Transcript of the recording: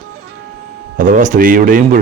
അഥവാ സ്ത്രീയുടെയും